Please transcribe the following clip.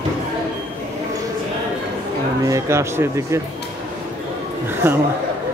আমি একা আসছি এদিকে। আমার।